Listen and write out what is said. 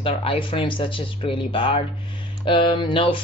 Their iframes, that's just really bad. No.